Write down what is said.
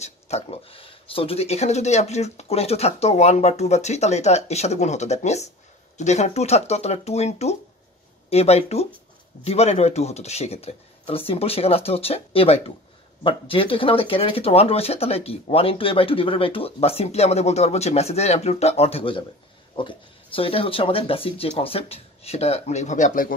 থাকলো। সো যদি এখানে যদি অ্যাম্পলিটিউড কোনো কিছু থাকতো 1 বা 2 বা 3, তাহলে এটা এর সাথে গুণ হতো। That means যদি এখানে 2 থাকতো তাহলে 2 into A by 2 divided by 2 হতো। তো সেক্ষেত্রে তাহলে সিম্পল সেখানে আসতে হচ্ছে এ by 2। But যেহেতু এখানে আমাদের ক্যারিয়ারের ক্ষেত্রে 1 রয়েছে, তাহলে কি 1 into A by 2 divided by 2, বা সিম্পলি আমাদের বলতে পারবো যে মেসেজের অ্যাম্পলিটিউডটা অর্ধেক হয়ে যাবে। ওকে, সো এটা হচ্ছে আমাদের বেসিক যে কনসেপ্ট, সেটা আমরা এইভাবে অ্যাপ্লাই করব।